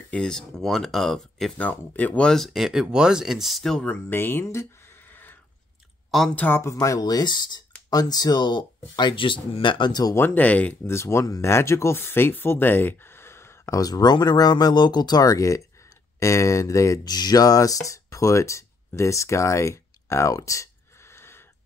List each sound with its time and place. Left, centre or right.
0.1 s speech: centre
1.6 s speech: left
2.2 s speech: centre
3.8 s speech: left
6.6 s speech: left
7.9 s speech: left
10.1 s speech: left
10.4 s speech: left
10.8 s speech: left
11.2 s speech: left
11.5 s speech: left
13.7 s speech: left
17.0 s speech: left